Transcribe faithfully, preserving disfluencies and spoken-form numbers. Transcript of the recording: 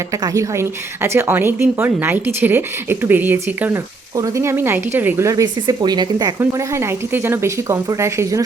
একটা কাহিল হয়নি। আজকে অনেক দিন পর নাইটি ছেড়ে একটু বেরিয়েছি, কারণ কোনোদিনই আমি নাইটিটা রেগুলার বেসিসে পরি না, কিন্তু এখন মনে হয় নাইটিতে যেন বেশি কমফোর্ট হয়, সেই জন্য।